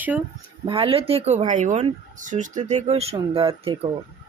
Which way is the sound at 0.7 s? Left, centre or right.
Right.